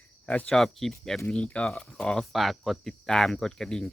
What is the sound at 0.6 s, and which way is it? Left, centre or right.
Speech, centre.